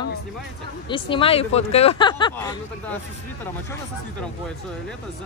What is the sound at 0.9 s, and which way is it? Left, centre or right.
Speech, centre.